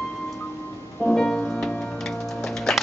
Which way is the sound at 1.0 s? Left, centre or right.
Centre.